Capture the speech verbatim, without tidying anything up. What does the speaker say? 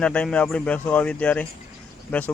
ટાઈમે આપણી ભેંસો આવી ત્યારે ભેંસો.